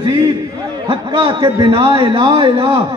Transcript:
यज़ीद हक्का के बिना ला इलाहा।